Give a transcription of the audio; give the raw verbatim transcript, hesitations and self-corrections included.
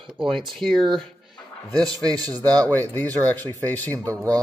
Points here. This faces that way. These are actually facing the wrong.